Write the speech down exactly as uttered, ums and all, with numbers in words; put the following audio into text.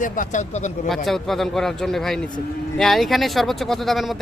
বাচ্চা উৎপাদন করবো। বাচ্চা উৎপাদন করার জন্য ভাই নিচ্ছে। হ্যাঁ, এখানে সর্বোচ্চ কত দামের মধ্যে?